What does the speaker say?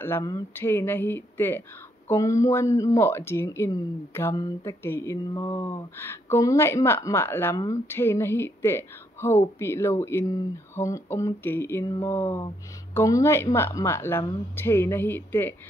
Lam thei na hi teh kong muanmawh dingin gamta kei in maw? Kong ngaih mahmah lam thei na hih teh hopih loin hong om kei in maw? Kong ngaih mahmah lam thei na hih teh.